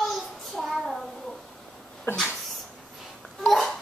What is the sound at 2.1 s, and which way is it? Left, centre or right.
Speech, left.